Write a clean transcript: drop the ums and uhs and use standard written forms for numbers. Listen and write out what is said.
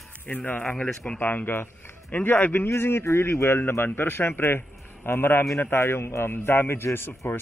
in Angeles, Pampanga. And yeah, I've been using it really well naman. Pero syempre, marami na tayong damages, of course.